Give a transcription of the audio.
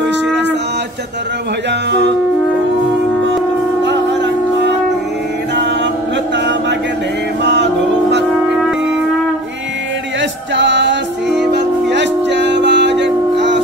शिरसा चतुर्भुजा। ॐ ईड्यश्चासीवन्यश्च वाजन्ता।